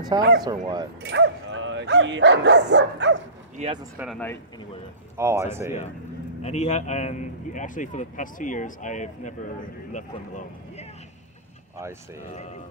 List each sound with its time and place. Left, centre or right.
0.4 s speech: centre
1.0 s speech: right
3.5 s speech: right
5.1 s speech: centre
6.4 s a man's voice: left